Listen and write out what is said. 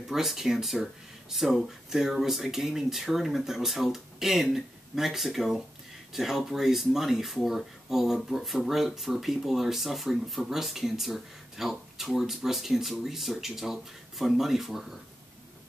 Breast cancer. So there was a gaming tournament that was held in Mexico to help raise money for people that are suffering for breast cancer, to help towards breast cancer research and to help fund money for her.